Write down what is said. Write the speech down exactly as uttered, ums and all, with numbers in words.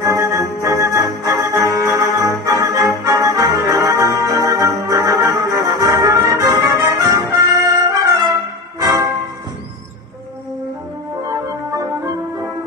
(no speech)